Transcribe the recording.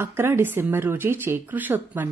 11 December रोजीचे कृषोत्पन्न.